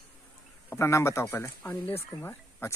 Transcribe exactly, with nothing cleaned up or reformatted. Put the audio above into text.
अपना नाम बताओ पहले। अनिलेश कुमार। अच्छा।